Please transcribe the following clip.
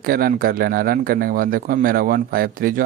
Run कर लेना। Run करने के बाद देखो मेरा 153 जो।